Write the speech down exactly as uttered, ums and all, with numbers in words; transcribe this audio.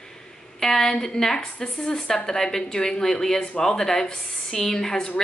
And next, this is a step that I've been doing lately as well that I've seen has really